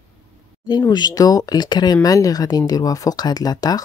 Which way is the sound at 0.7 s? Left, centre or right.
Left.